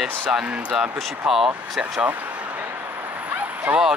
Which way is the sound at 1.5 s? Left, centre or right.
Right.